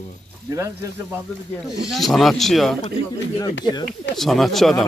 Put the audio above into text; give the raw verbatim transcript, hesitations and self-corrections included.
Bülent sesi bandı bir diye. Sanatçı ya. Sanatçı adam.